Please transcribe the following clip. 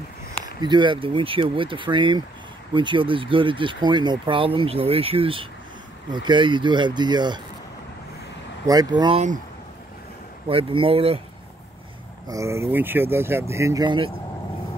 You do have the windshield with the frame. Windshield is good at this point, no problems, no issues. Okay, you do have the wiper on, wiper motor. The windshield does have the hinge on it.